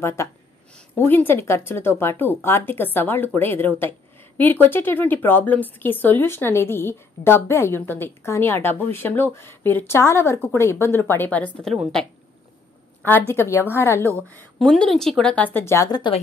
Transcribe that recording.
తర్వాత ఊహించని ఖర్చులతో పాటు ఆర్థిక సవాళ్లు కూడా ఎదురవుతాయి. వీరికి వచ్చేటటువంటి ప్రాబ్లమ్స్కి సొల్యూషన్ అనేది డబ్బే అయి ఉంటుంది. కానీ ఆ డబ్బు విషయంలో వీరు చాలా వరకు కూడా ఇబ్బందులు పడే పరిస్థితులు ఉంటాయి. ఆర్థిక వ్యవహారాల్లో ముందు నుంచి కూడా కాస్త జాగ్రత్త.